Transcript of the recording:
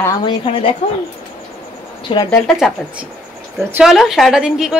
আমি এখানে দেখো ছোলার ডালটা চাপাচ্ছি। তো চলো সারাটা দিন কি।